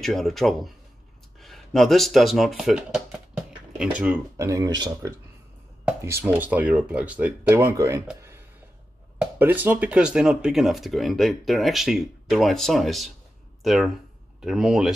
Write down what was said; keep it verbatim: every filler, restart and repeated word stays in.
You out of trouble. Now this does not fit into an English socket. These small style Europlugs, they, they won't go in. But it's not because they're not big enough to go in. They, they're actually the right size. They're, they're more or less